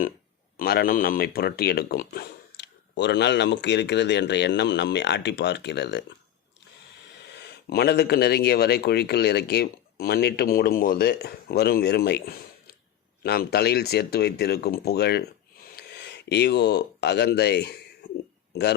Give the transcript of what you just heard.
மரணம் நம்மை புரட்டி எடுக்கும். ஒரு நாள் நமக்கு இருக்கிறது என்ற எண்ணம் நம்மை ஆட்டி பார்க்கிறது. மனதுக்கு நெருங்கியவரை குழிக்குள் இறக்கி மண்ணிட்டு மூடும்போது வரும் வெறுமை, நாம் தலையில் சேர்த்து வைத்திருக்கும் புகழ், ஈகோ, அகந்தை,